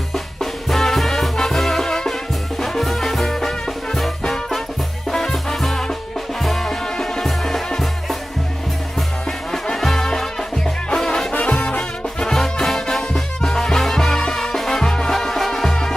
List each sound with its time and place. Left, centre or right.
0.1 s music: centre
9.5 s music: centre
11.3 s music: left
12.2 s music: centre